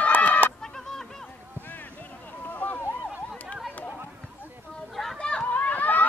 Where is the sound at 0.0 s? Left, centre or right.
Left.